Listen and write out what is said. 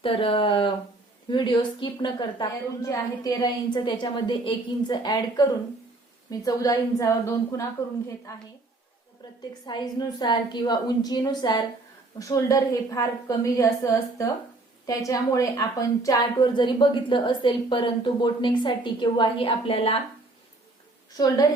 तर video skip न करता जे आहे 13 इंच, त्याच्यामध्ये 1 इंच ॲड करून मी 14 इंचावर 2 खुणा करून घेत आहे. प्रत्येक साईजनुसार किंवा उंचीनुसार शोल्डर हे फार कमी जास्त असतं, त्याच्यामुळे आपण चार्टवर जरी बघितलं असेल परंतु बोटनेकसाठी केव्हाही आपल्याला शोल्डर.